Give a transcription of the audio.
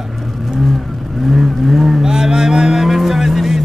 Vai, vai, vai, vai, versione sinistra.